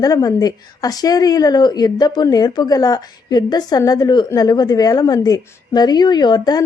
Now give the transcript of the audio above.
మంది. అషేరీయులలో యుద్ధపు నేర్పుగల యుద్ధ సన్నద్ధులు 40,000 మంది. మరియు యొర్దాను.